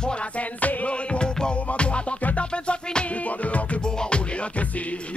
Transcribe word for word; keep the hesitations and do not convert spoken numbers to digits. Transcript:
Pour la C N C. Ne réponds pas au matin. Attends que ta peine soit finie. Une fois dehors, tu pourras rouler un caissier.